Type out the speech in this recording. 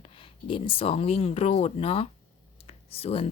เด่น2วิ่งรูดเนาะ ส่วน